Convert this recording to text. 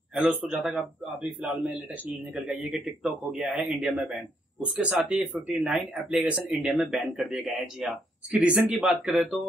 Hello दोस्तों, जहाँ तक आप अभी फिलहाल में लेटेस्ट न्यूज निकल गई है कि टिकटॉक हो गया है इंडिया में बैन। उसके साथ ही 59 एप्लीकेशन इंडिया में बैन कर दिए गए हैं। जी हाँ, इसकी रीजन की बात करें तो।